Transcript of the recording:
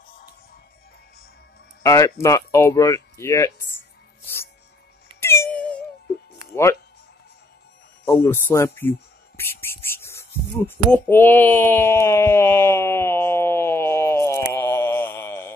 I'm not over it yet. Ding! What? I'm gonna slap you.